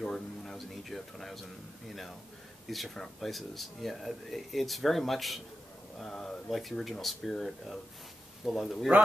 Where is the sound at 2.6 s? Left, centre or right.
Centre.